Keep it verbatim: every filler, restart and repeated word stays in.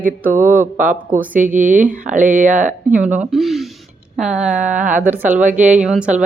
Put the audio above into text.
ಆಗಿತ್ತು ಪಾಪ ಕೂಸಿಗೆ ಹಳೆಯ ಇವನು. ಅದ್ರ ಸಲುವಾಗಿ, ಇವನ ಸಲುವಾಗಿ.